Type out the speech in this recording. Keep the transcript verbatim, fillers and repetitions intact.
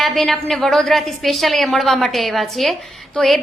આ બેન આપને વડોદરાથી સ્પેશિયલ એ મળવા માટે આવ્યા છીએ, તો એ.